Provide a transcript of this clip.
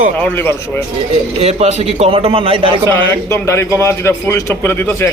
Only 1200 ভাই। এর পাশে কি কমা টমা নাই, দাড়ি কমা নাই? একদম দাড়ি কমা, যেটা ফুল স্টপ করে দিতেছে।